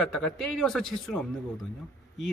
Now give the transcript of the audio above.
갖다가 때려서 칠 수는 없는 거거든요. 이